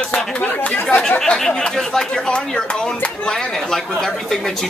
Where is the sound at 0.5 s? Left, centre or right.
Left.